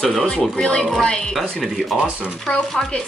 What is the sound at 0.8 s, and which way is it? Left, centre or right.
Chopping, centre.